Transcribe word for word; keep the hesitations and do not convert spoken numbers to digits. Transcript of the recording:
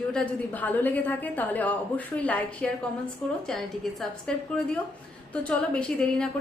ভিডিওটা যদি ভালো লেগে থাকে তাহলে অবশ্যই like, share, comments করো, চ্যানেলটিকে সাবস্ক্রাইব করে দিও। তো চলো বেশি দেরি না করে।